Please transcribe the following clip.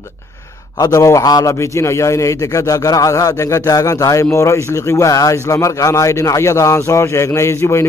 Haddaba waxaa la bitinayaa inay dekadda Garacad haatan ka taagan tahay mooro isliqiwaa ah, islamarkaana ay dhinacyada aan soo sheegnay si weyn.